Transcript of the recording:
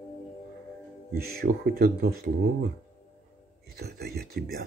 Еще хоть одно слово, и тогда я тебя.